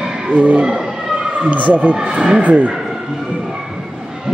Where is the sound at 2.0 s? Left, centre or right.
Centre.